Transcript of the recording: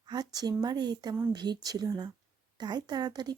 আজ চেম্বারে তেমন ভিড় ছিল না, তাই তাড়াতাড়ি।